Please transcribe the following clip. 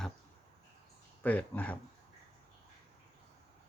เปิดนะครับ